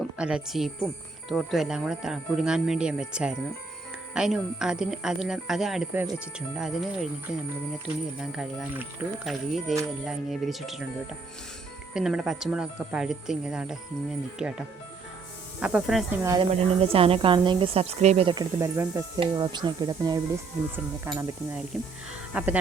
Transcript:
അല്ല ചീപ്പും തോർത്തും എല്ലാം കൂടെ പുഴുങ്ങാൻ വേണ്ടി ഞാൻ വെച്ചായിരുന്നു. അതിനും അതിന് അതെല്ലാം അത് അടുപ്പിൽ വെച്ചിട്ടുണ്ട്. അതിന് കഴിഞ്ഞിട്ട് നമ്മൾ പിന്നെ തുണിയെല്ലാം കഴുകാനിട്ടു. കഴുകി ഇതേ എല്ലാം ഇങ്ങനെ വിരിച്ചിട്ടിട്ടുണ്ട് കേട്ടോ. പിന്നെ നമ്മുടെ പച്ചമുളകൊക്കെ പഴുത്ത് ഇങ്ങനെ ദാണ്ടെ ഇങ്ങനെ നിൽക്കുക കേട്ടോ. അപ്പോൾ ഫ്രണ്ട്സ്, നിങ്ങൾ ആദ്യമായിട്ടാണ് എന്റെ ചാനൽ കാണുന്നതെങ്കിൽ സബ്സ്ക്രൈബ് ചെയ്ത് തൊട്ടടുത്ത് bell button press ചെയ്ത് ഓപ്ഷനൊക്കെ ഇടും. അപ്പോൾ ഞാൻ വീഡിയോസ് മിസ് കാണാൻ പറ്റുന്നതായിരിക്കും. അപ്പോൾ.